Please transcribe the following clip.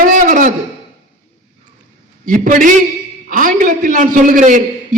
வராது. இப்படி ஆங்கிலத்தில் நான் சொல்லுகிறேன்.